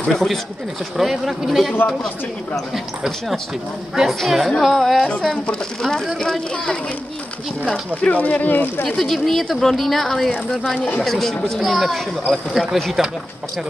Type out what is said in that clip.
Bude fotit skupiny, jsi pro? Ne, ona chodí na nějaký kroužky. Ve 13. Jasně, no, já jsem abnormálně inteligentní dívka. Průměrně. Je to divný, je to blondýna, ale je abnormálně Já jsem si vůbec inteligentní. ani nevšiml, ale foťák leží tamhle, pak se na to.